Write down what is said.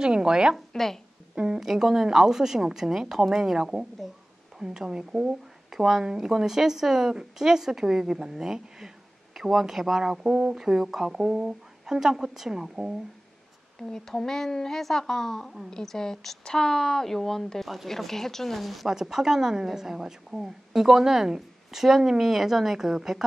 중인 거예요? 네. 이거는 아웃소싱 업체네. 더맨이라고. 네. 본점이고 교환 이거는 CS 교육이 맞네. 교환 개발하고 교육하고 현장 코칭하고. 여기 더맨 회사가 이제 주차 요원들 이렇게 해주는. 맞아, 파견하는 회사여가지고. 이거는 주연님이 예전에 그 백화.